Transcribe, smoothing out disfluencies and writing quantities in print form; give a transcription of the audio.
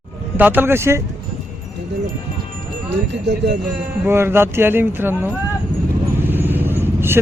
दाताल कसे? बरं, दाती आली मित्रांनो.